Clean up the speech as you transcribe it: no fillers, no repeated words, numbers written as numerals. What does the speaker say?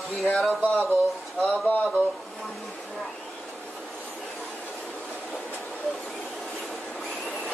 He had a bubble, a bubble.